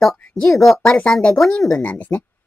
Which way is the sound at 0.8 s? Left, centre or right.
Centre.